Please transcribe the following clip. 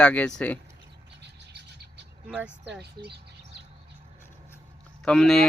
લાગે છે? મસ્ત હતી. તમને.